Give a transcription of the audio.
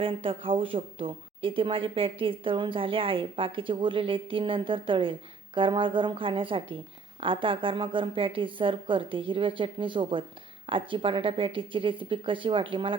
पर्यंत खाऊ शकतो. इथे माझे पॅटीस तळून झाले आहे. बाकीचे उरलेले 3 नंतर तळेल गरमागरम खाण्यासाठी. आता गरमागरम पॅटीस सर्व करते हिरव्या चटणीसोबत. आजची बटाटा पॅटीसची रेसिपी कशी वाटली मला?